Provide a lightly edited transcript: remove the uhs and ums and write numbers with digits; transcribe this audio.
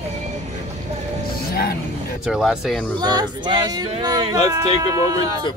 It's our last day in Reserve. Last day. Let's take a moment to